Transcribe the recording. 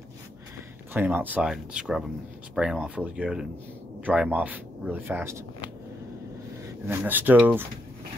Clean them outside and scrub them, spray them off really good, and dry them off really fast. And then the stove.